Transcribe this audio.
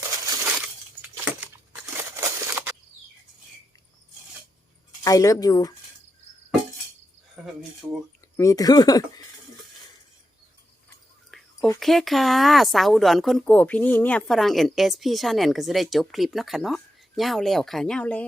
I love you. Me too. Me too. โอเคค่ะ สาวอุดรคนโกพี่นี่เมียฝรั่ง NSP Channel ก็จะได้จบคลิปเนาะค่ะเนาะยาวแล้วค่ะยาวแล้ว